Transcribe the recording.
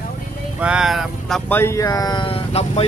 បាទដើម្បី